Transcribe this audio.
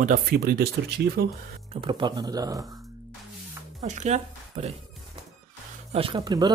Da fibra indestrutível. A propaganda da... Acho que é. Peraí. Acho que é a primeira.